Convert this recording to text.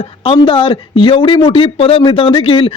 आमदार एवढी मोठी पदं मिळताना देखील.